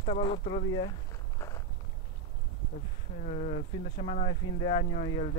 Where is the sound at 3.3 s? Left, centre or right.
Left.